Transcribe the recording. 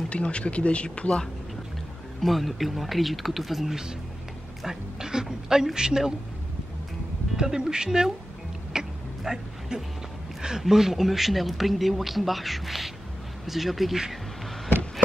Não tem, acho que aqui deixa de pular. Mano, eu não acredito que eu tô fazendo isso. Ai, ai, meu chinelo. Cadê meu chinelo? Ai, mano, o meu chinelo prendeu aqui embaixo. Mas eu já peguei.